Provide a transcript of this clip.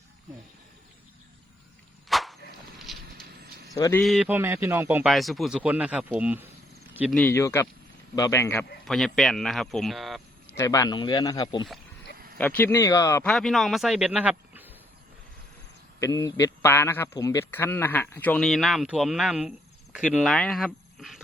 สวัสดีพ่อแม่พี่น้องปองปายสุภูสุคนนะครับผม คลิปนี้อยู่กับบ่าวแบงครับพ่อใหญ่แป้นนะครับ ผม ครับ ไทยบ้านหนองเรือนะครับ ผม กับคลิปนี้ก็พาพี่น้องมาใส่เบ็ดนะครับ เป็นเบ็ดปลานะครับ ผมเบ็ดคันนะฮะช่วงนี้น้ำท่วมน้ำขึ้นหลายนะครับ